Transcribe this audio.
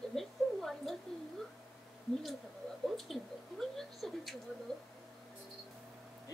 めっそうもありませんよ。ミノ様は坊ちゃんの婚約者ですもの。